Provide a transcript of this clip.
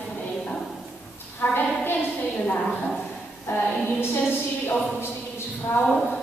Van Eva. Haar werk kent vele lagen. In die recente serie over hysterische vrouwen.